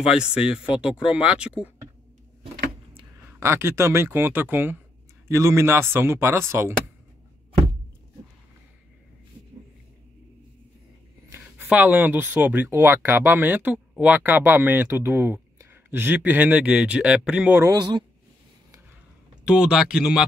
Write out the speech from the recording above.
Vai ser fotocromático. Aqui também conta com iluminação no para-sol. Falando sobre o acabamento do Jeep Renegade é primoroso. Tudo aqui no